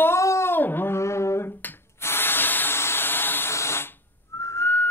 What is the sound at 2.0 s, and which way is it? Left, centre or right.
Hiss, left.